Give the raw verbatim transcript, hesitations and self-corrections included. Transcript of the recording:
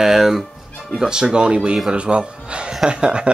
Um, you got Sigourney Weaver as well.